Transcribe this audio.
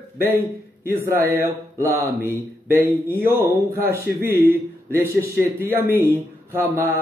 Ben Israel Lamin Ben Yom Hashivi Lesheshet Yamin.